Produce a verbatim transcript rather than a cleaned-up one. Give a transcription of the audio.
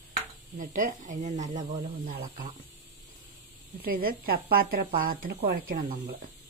എന്നിട്ട് അതിനെ നല്ലപോലെ ഒന്ന് ഇളക്കണം. എന്നിട്ട് ഇത് ചപ്പാത്തിയുടെ പാകത്തിന് കുഴയ്ക്കണം നമ്മൾ.